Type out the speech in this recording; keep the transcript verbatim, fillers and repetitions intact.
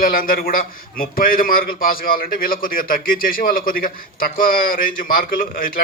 పిల్లలందరూ కూడా ముప్పై ఐదు మార్కులు పాస్ కావాలంటే వీళ్ళ కొద్దిగా తగ్గించేసి వాళ్ళ కొద్దిగా తక్కువ రేంజ్ మార్కులు ఇట్లా.